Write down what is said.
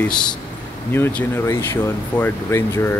This new generation Ford Ranger.